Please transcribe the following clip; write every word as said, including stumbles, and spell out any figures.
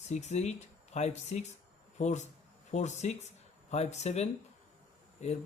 Six eight five six four four six five seven. এর।